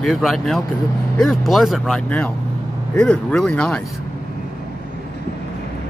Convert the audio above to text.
It is right now, because it is pleasant right now. It is really nice.